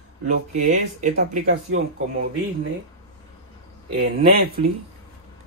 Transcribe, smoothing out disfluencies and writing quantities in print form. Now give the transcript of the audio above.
Lo que es esta aplicación como Disney, Netflix.